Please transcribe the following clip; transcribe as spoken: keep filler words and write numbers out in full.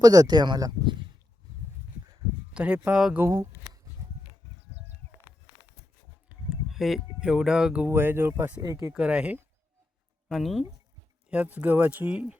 जाते आम्हाला. तर हे पहा गहू, हे एवढा गहू आहे, जवळपास एक एकर आहे. आणि ह्याच गव्हाची.